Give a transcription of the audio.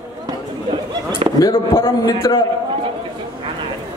मेरो परम मित्र।